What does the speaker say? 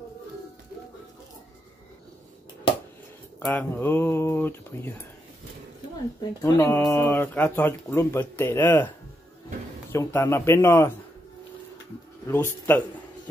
Cá ơ chụp bây giờ nó cá cho cũng luôn bật tệ đó chúng ta nó bên nó lobster.